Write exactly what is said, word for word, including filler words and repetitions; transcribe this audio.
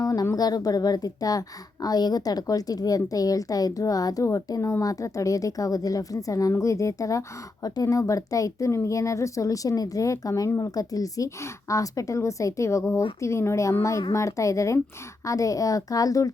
ನಮಗಾರು ಬರಬಾರ್ದಿತ್ತಾ, ಹೇಗೋ ತಡ್ಕೊಳ್ತಿದ್ವಿ ಅಂತ ಹೇಳ್ತಾಯಿದ್ರು. ಆದರೂ ಹೊಟ್ಟೆ ನೋವು ಮಾತ್ರ ತಡೆಯೋದಕ್ಕಾಗೋದಿಲ್ಲ ಫ್ರೆಂಡ್ಸ್. ನನಗೂ ಇದೇ ಥರ ಹೊಟ್ಟೆ ನೋವು ಬರ್ತಾಯಿತ್ತು. ನಿಮಗೇನಾದರೂ ಸೊಲ್ಯೂಷನ್ ಇದ್ದರೆ ಕಮೆಂಟ್ ಮೂಲಕ ತಿಳಿಸಿ. ಹಾಸ್ಪಿಟಲ್ಗೂ ಸಹಿತ ಇವಾಗ ಹೋಗ್ತೀವಿ ನೋಡಿ. ಅಮ್ಮ ಇದು ಮಾಡ್ತಾ ಇದ್ದಾರೆ. ಅದೇ ಕಾಲ್ಧೂಳು.